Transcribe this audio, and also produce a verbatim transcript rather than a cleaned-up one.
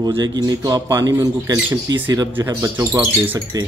हो जाएगी। नहीं तो आप पानी में उनको calcium P syrup जो है बच्चों को आप दे सकते हैं।